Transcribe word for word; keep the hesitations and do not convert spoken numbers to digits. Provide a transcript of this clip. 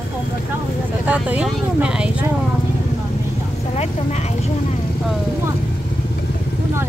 Tao tới mẹ ấy rồi. Sẽ lấy cho mẹ ấy rồi nè. Ờ.